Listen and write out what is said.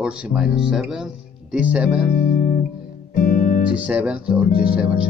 Or C minor seventh, D seventh, C seventh or G7.